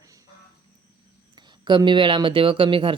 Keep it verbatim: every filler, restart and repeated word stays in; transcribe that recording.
कमी वेळामध्ये व कमी खर्च.